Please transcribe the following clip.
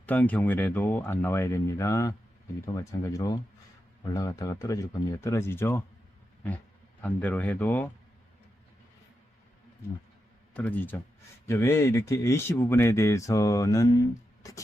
어떠한 경우에도 안 나와야 됩니다. 여기도 마찬가지로 올라갔다가 떨어질 겁니다. 떨어지죠? 네, 반대로 해도 떨어지죠. 이제 왜 이렇게 AC 부분에 대해서는 특히